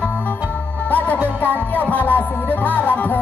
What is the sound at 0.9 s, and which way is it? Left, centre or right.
Music, left.